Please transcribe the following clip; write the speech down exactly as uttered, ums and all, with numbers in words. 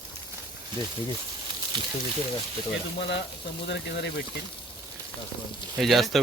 दे, हे घे. इसको देते बघा, हे तुम्हाला समुद्र किनारे भेटतील. हे जास्त.